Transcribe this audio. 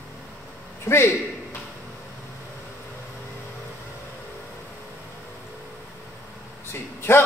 준비. 시작.